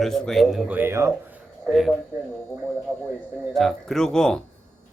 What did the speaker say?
수가 있는 거예요. 세 번째 녹음을 하고 있습니다. 자, 그리고